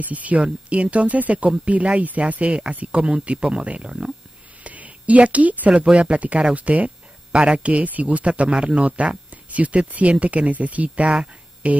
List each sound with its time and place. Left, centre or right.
0.1 s speech: right
3.0 s speech: right
7.3 s speech: right
8.3 s speech: right